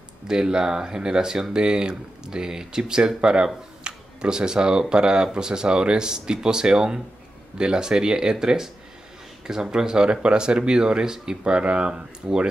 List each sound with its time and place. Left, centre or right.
0.3 s speech: centre